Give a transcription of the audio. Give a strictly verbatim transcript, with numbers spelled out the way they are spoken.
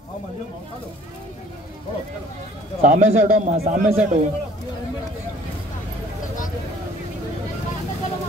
सामने से हटो अम्मा, सामने से हटो।